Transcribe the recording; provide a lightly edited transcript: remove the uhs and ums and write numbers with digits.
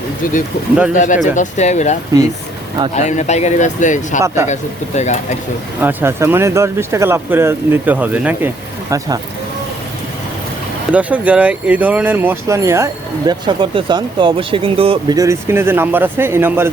যদি 10-20 টাকা। 10 টাকা করে পিস। আর এমনি পাইকারি বেচলে 60 পাতা। টাকা, 70 টাকা, 100। আচ্ছা আচ্ছা, মানে 10-20 টাকা লাভ করে দিতে হবে নাকি? আচ্ছা দর্শক, যারা এই ধরনের মশলা নিয়ে ব্যবসা করতে চান তো অবশ্যই কিন্তু ভিডিওর স্ক্রিনে যে নাম্বার আছে এই নাম্বারে।